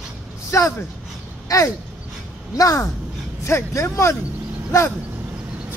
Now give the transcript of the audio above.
7, 8, 9, 10. Get money. 11.